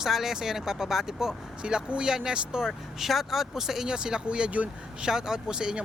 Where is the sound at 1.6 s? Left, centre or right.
Centre.